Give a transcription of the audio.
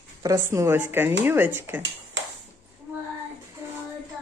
Проснулась Камилочка.